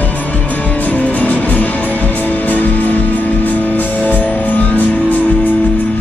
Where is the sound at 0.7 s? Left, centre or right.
Left.